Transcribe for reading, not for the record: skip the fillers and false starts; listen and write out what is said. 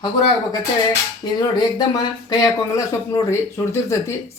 ಹಗುರ ಆಗ್ಬೇಕಂತೇಳಿ ಇದು ನೋಡ್ರಿ, ಏಕ್ದಮ್ಮ ಕೈ ಹಾಕೋಂಗಿಲ್ಲ. ಸ್ವಲ್ಪ ನೋಡ್ರಿ ಸುಡ್ತಿರ್ತೈತಿ.